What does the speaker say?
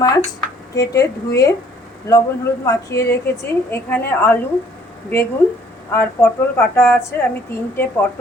মাছ কেটে ধুয়ে লবণ হলুদ মাখিয়ে রেখেছি। এখানে আলু, বেগুন আর পটল কাটা আছে। আমি তিনটে পটল।